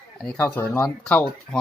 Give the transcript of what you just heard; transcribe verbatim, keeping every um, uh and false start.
อันนี้ข้าวสวยร้อนข้าวหอม